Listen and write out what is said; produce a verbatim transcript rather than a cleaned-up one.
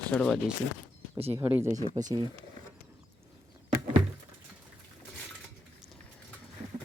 સડવા દઈશું, પછી હળી જશે પછી.